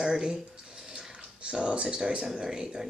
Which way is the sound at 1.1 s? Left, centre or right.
Right.